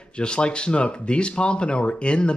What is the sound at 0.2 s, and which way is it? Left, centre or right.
Speech, left.